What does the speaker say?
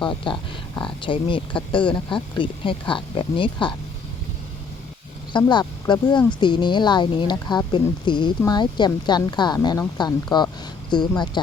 ก็จะ ใช้มีดคัตเตอร์นะคะ กรีดให้ขาดแบบนี้ค่ะ สำหรับกระเบื้องสีนี้ลายนี้นะคะ เป็นสีไม้แจ่มจันทร์ค่ะ แม่น้องสันก็ซื้อมาจาก